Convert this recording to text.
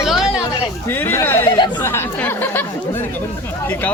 Very nice.